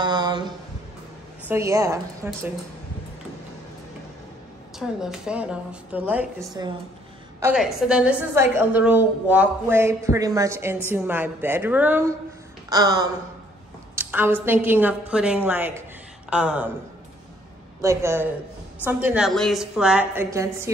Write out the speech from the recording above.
So yeah, actually turn the fan off. The light is down. Okay, so then this is like a little walkway pretty much into my bedroom. I was thinking of putting like a something that lays flat against here.